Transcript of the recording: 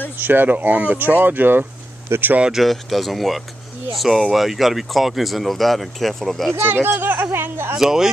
Shadow on the charger, the charger doesn't work. Yeah. So you got to be cognizant of that and careful of that. You gotta go around the other Zoe?